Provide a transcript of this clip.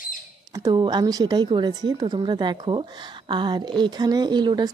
তো আমি সেটাই করেছি, তো তোমরা দেখো। আর এইখানে এই লোটাস।